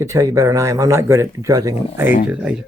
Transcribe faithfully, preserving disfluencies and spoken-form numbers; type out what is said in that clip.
Could tell you better than I am. I'm not good at judging ages. Ages.